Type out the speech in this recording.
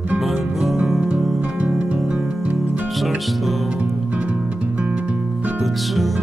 My moves are slow, but soon.